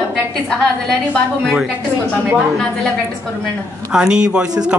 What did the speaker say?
Practice आहा जाल्यार बारबो मेळटा, प्रॅक्टीस करपाक मेळटा, ना जाल्यार प्रॅक्टीस करूंक मेळना. आनी वॉयसीस.